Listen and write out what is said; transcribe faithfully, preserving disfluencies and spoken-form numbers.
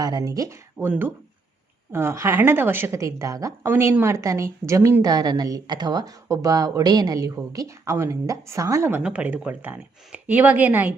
ಒಂದು ಹಣದ ಅವಶ್ಯಕತೆ ಇದ್ದಾಗ ಅವನೇನು ಮಾಡ್ತಾನೆ? ಜಮೀನ್ದಾರನಲ್ಲಿ ಅಥವಾ ಒಬ್ಬ ಒಡೆಯನಲ್ಲಿ ಹೋಗಿ ಅವನಿಂದ ಸಾಲವನ್ನು ಪಡೆದುಕೊಳ್ತಾನೆ. ಇವಾಗ ಏನಾಯಿತು?